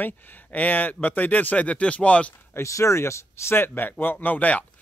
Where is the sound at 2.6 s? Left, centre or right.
Left.